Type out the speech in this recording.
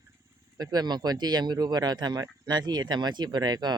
เพื่อนๆบางคนที่ยังไม่รู้ว่าเราทำหน้าที่ทำอาชีพอะไรก็